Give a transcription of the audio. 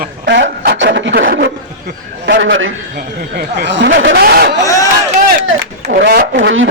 একসাথে কি করছিল? বাড়ি বাড়ি, ঠিক আছে না? ওরা ওই।